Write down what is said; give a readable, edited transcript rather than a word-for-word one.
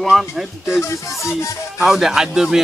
One, I need to test this to see how the Addobe